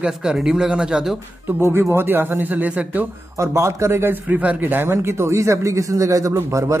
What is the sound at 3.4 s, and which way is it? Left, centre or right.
Speech, right.